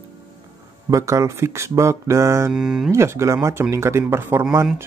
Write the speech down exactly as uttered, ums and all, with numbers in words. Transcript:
Bakal fix bug dan ya segala macam, ningkatin performance.